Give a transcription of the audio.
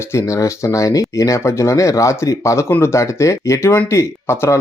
నిర్వహిస్తున్నాయని, ఈ నేపథ్యంలోనే రాత్రి 11 దాటితే ఎటువంటి పత్రాలు